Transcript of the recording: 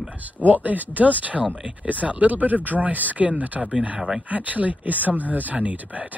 What this does tell me is that little bit of dry skin that I've been having actually is something that I need to pay